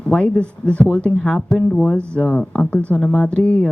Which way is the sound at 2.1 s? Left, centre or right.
Left.